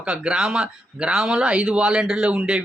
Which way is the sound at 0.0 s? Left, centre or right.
Centre.